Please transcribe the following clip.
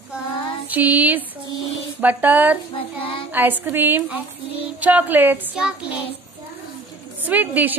Cheese, butter, ice cream, chocolates. Sweet dishes.